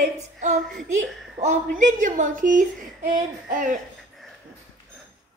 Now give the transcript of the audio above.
Of Ninja Monkeys in Earth.